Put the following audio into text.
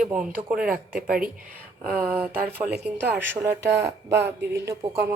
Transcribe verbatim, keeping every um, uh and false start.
বন্ধ করে রাখতে পারি, তার ফলে কিন্তু আরশোলাটা বা বিভিন্ন পোকামাকড়।